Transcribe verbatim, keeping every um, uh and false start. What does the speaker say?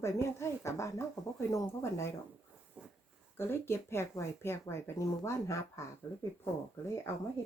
ไปเมืองไทยกับบ้านเฮาก็บ่ค่อยนุ่งเพราะปานใดดอก ก็เลยเก็บแพ็กไว้แพ็กไว้บัดนี้มื้อวานหาผ้าก็เลยไปพ้อก็เลยเอามาเฮ็ด。